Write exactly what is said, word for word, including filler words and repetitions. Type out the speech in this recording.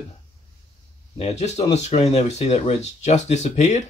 Now just on the screen there we see that red's just disappeared.